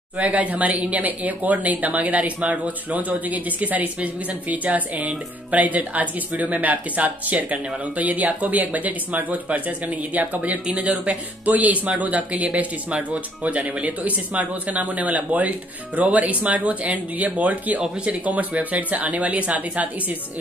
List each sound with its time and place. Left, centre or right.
0.2 s speech: right